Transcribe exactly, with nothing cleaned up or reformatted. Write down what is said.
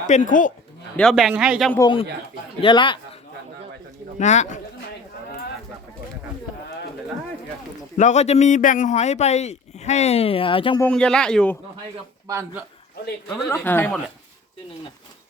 เป็นคุ เดี๋ยวแบ่งให้ช่างพง เยอะละ นะฮะ เราก็จะมีแบ่งหอยไปให้เอ่อช่างพงเยอะละอยู่ ให้กับบ้านก็ ให้หมดแหละ